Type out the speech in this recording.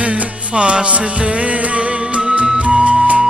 फासले।